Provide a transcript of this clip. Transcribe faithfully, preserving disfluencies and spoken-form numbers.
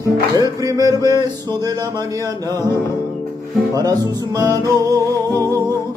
El primer beso de la mañana para sus manos.